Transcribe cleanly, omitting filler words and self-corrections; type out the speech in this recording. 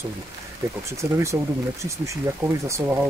Soudu. Jako předsedovi soudu mu nepřísluší jakkoli zasahování.